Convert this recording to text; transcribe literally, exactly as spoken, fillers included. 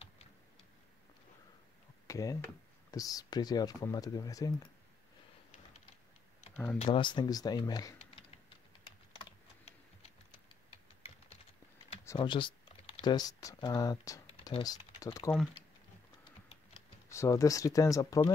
Okay, this is Prettier formatted everything. And the last thing is the email. So I'll just test at test dot com. So this returns a promise.